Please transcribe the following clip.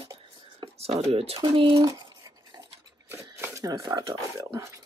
So I'll do a 20 and a $5 bill.